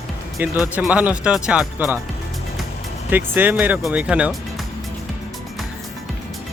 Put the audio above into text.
কিন্তু হচ্ছে মানুষটা হচ্ছে আর্ট করা। ঠিক সেম এরকম এখানেও।